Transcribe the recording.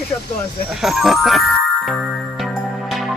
বিশেষত্ব আছে।